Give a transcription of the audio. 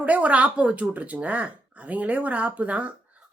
ஒரு ஆப்பை வச்சு விட்டுருச்சுங்க. அவங்களே ஒரு ஆப்பு தான்.